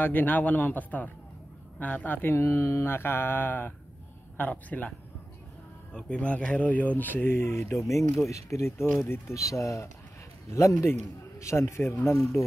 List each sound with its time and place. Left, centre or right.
0.0 s speech: left
1.8 s mantra: left
4.4 s speech: left
5.9 s speech: centre; by 7.6 s left
7.7 s a man's voice: left